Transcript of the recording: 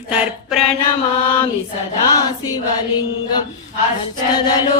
తత్ప్రణమామి సదాశివలింగం. అష్టదలో.